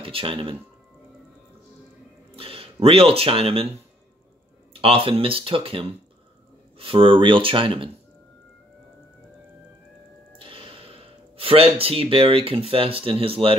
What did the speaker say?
A Chinaman. Real Chinamen often mistook him for a real Chinaman. Fred T. Berry confessed in his letter